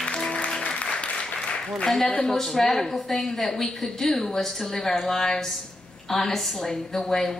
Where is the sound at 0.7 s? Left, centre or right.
Left.